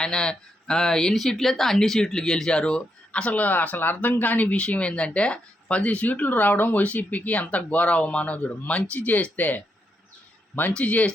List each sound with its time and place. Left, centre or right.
0.0 s speech: centre; by 9.6 s left
10.8 s speech: left